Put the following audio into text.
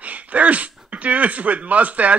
There's dudes with mustaches.